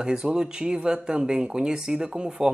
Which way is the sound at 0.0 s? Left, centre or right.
Centre.